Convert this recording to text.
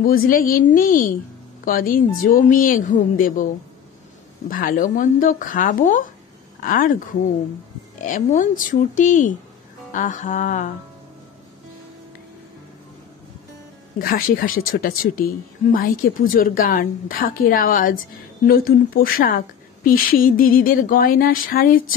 বুঝলে গিন্নি, কদিন জমিয়ে ঘুম দেব, ভালো মন্দ খাবো আর ঘুম। এমন ছুটি, আহা! ঘাসে ঘাসে ছোটাছুটি, মাইকে পুজোর গান, ঢাকের আওয়াজ, নতুন পোশাক, পিসি দিদিদের গয়না, শাড়ির।